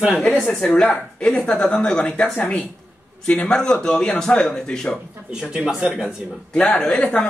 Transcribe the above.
Él es el celular. Él está tratando de conectarse a mí. Sin embargo, todavía no sabe dónde estoy yo. Y yo estoy más cerca encima. Claro, él está.